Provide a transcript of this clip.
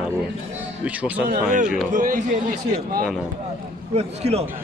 Bu 3 450. 950 so'm. Ana. 30 kilo.